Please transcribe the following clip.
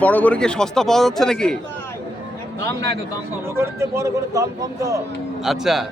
বড় গরু কি সস্তা পাওয়া যাচ্ছে নাকি? দাম নাই তো, দাম কম। বড় গরুর দাম কম তো। আচ্ছা।